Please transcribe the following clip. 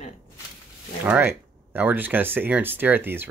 All right. Now we're just going to sit here and stare at these.